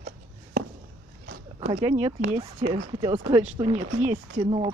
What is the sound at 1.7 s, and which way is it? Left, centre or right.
A woman's voice, centre.